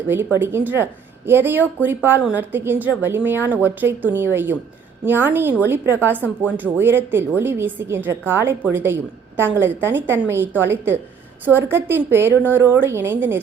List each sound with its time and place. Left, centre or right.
0.1 s a woman's voice: centre